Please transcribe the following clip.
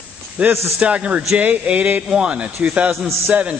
This is stock number J881, a 2007